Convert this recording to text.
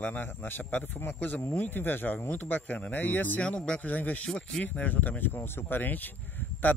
Lá na Chapada foi uma coisa muito invejável, muito bacana, né? E esse ano o banco já investiu aqui, né, juntamente com o seu parente, está